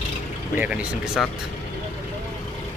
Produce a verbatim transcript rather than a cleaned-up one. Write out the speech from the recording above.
बढ़िया कंडीशन के साथ।